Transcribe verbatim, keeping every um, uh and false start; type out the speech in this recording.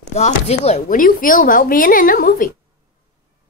Dolph Ziggler, what do you feel about being in a movie?